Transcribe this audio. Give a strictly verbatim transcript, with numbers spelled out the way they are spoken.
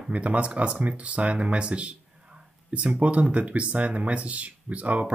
MetaMask asked me to sign a message. It's important that we sign a message with our